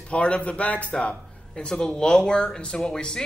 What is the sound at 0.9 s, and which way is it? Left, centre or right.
Speech, centre.